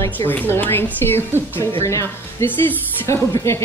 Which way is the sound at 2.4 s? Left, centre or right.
Left.